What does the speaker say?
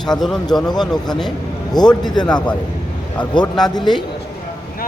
সাধারণ জনগণ ওখানে ভোট দিতে না পারে, আর ভোট না দিলেই।